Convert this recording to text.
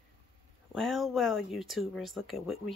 Well, YouTubers, look at what we